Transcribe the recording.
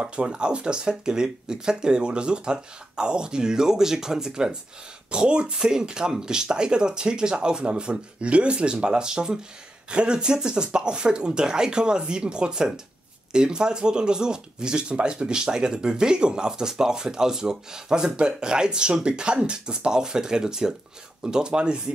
Faktoren auf das Fettgewebe untersucht hat, auch die logische Konsequenz. Pro 10 Gramm gesteigerter täglicher Aufnahme von löslichen Ballaststoffen reduziert sich das Bauchfett um 3,7%. Ebenfalls wurde untersucht, wie sich zum Beispiel gesteigerte Bewegung auf das Bauchfett auswirkt, was ja bereits schon bekannt das Bauchfett reduziert. Und dort waren es